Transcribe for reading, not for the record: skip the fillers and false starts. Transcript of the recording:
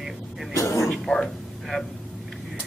In the orange part.